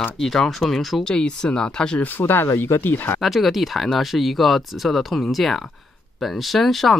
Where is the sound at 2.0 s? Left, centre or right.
Left.